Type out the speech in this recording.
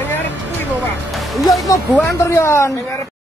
Ngarepku iku, Pak. Iya, iku mau buanter, Yan.